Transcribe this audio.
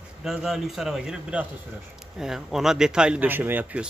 Biraz daha lüks araba gelir, bir hafta sürer. Ona detaylı döşeme yapıyorsun.